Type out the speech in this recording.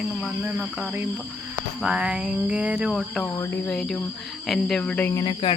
വന്നെന്നൊക്കെ അറിയുമ്പോൾ ഭയങ്കര ഓട്ടം ഓടി വരും. എന്റെ ഇവിടെ ഇങ്ങനെ.